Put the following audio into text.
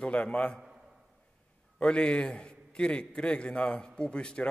Tulema, oli kirik reeglina puupüsti.